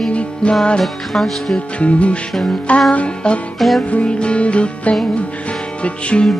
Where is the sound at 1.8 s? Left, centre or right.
Left.